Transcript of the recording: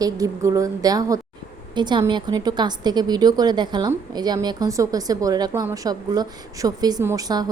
গিফটগুলো দেওয়া হচ্ছে। এই যে আমি এখন একটু কাছ থেকে ভিডিও করে দেখালাম। এই যে আমি এখন শোকেসে ভরে রাখলাম, আমার সবগুলো শোপিস মোছা।